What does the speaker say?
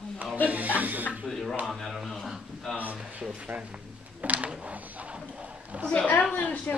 Oh, maybe I'm doing something completely wrong, I don't know. Special friend. Okay, I don't really understand.